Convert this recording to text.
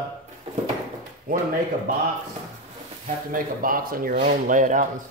Want to make a box, have to make a box on your own, lay it out.